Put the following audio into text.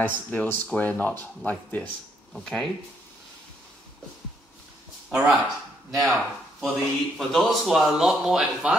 Nice little square knot like this, okay? All right, now for those who are a lot more advanced,